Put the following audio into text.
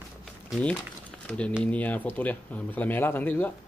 Ni, so dia ni foto dia. Ha, kalau merah cantik juga.